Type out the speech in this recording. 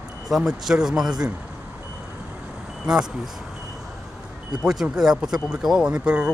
Саме через магазин. Наскрізь. І потім я по це публікував, вони переробили.